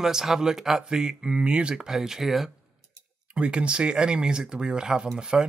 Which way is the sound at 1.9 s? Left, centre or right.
Centre.